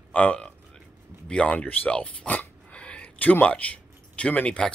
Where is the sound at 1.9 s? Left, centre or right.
Left.